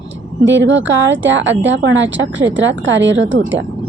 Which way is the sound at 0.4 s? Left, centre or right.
Right.